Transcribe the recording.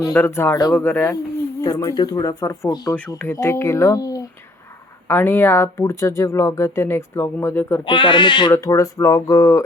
सुंदर झाडं वगैरे आहे. तर मग इथे थोडंफार फोटोशूट हे ते केलं आणि या पुढचं जे व्लॉग आहे ते नेक्स्ट व्लॉगमध्ये करते, कारण मी थोडं थोडंच व्लॉग.